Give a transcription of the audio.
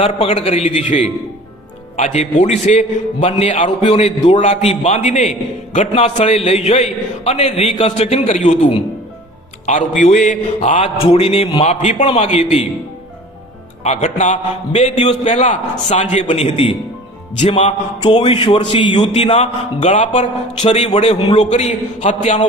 ધરપકડ કરી લીધી છે. આજે પોલીસે બંને આરોપીઓને દોરડાથી બાંધીને ઘટના સ્થળે લઈ જઈ અને રિકન્સ્ટ્રક્શન કર્યું હતું. આરોપીઓએ હાથ જોડીને માફી પણ માંગી હતી. આ ઘટના 2 દિવસ પહેલા સાંજે બની હતી, જેમાં 24 વર્ષીય યુવતીના ગળા પર છરી વડે હુમલો કરી હત્યાનો.